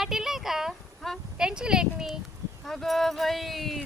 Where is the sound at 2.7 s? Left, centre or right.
Centre.